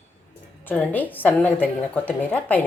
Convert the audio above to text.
చూడండి, సన్నగా తరిగిన కొత్తిమీర పైన.